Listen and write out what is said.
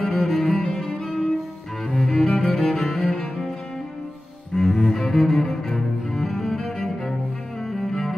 (no speech)